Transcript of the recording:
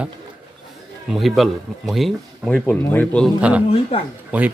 মহিপুল থানা।